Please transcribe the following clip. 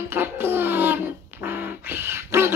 Tiempo. Bueno.